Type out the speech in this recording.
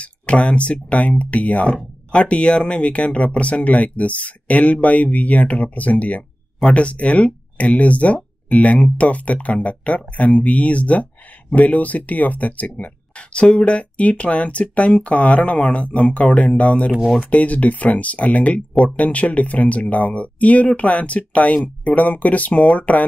Transit time TR. ആ TRനെ we can represent like this, L by V ആയിട്ട് represent ചെയ്യാം. What is L? L is the length of that conductor and V is the velocity of that signal. So ഇവിടെ ഈ transit time കാരണമാണ് നമുക്കവിടെ ഉണ്ടാവുന്ന ഒരു voltage difference അല്ലെങ്കിൽ potential difference ഉണ്ടാവുന്നത്. ഈ ഒരു ട്രാൻസിറ്റ് ടൈം ഇവിടെ നമുക്കൊരു സ്മോൾ